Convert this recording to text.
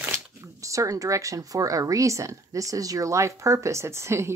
certain direction for a reason. This is your life purpose. It's